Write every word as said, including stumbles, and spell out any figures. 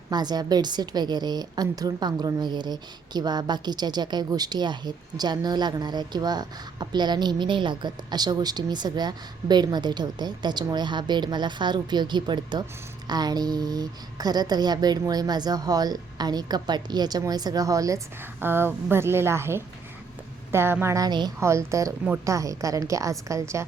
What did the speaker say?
माझ्या बेडशीट वगैरे, अंथरूण पांघरूण वगैरे किंवा बाकीच्या ज्या काही गोष्टी आहेत ज्या न लागणाऱ्या किंवा आपल्याला नेहमी नाही लागत, अशा गोष्टी मी सगळ्या बेडमध्ये ठेवते. त्याच्यामुळे हा बेड मला फार उपयोगी पडतो. आणि खरं तर ह्या बेडमुळे माझा हॉल आणि कपाट याच्यामुळे सगळं हॉलच भरलेला आहे. त्या मानाने हॉल तर मोठा आहे, कारण की आजकालच्या.